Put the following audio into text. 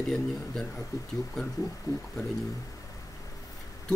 Dan aku tiupkan ruhku kepadanya.